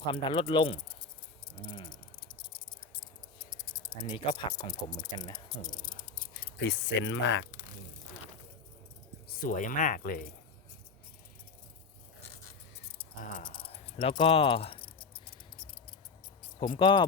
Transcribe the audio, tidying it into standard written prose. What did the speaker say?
ความดันลดลง อันนี้ก็ผักของผมเหมือนกันนะ present มาก สวยมากเลย แล้วก็ ผมก็